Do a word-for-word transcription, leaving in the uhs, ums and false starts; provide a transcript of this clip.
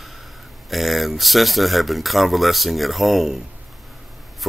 And since then had been convalescing at home.